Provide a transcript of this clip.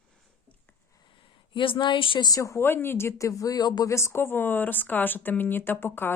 Я знаю, що сьогодні, діти, ви обов'язково розкажете мені та покажете.